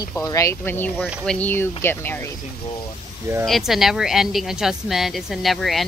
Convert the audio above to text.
People, right? When you get married. Single. Yeah. It's a never-ending adjustment. It's a never-ending.